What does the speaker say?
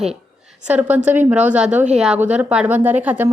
आहे. सरपंच भीमराव जाधव हे अगोदर पाटबंधारे खात्यामध्ये.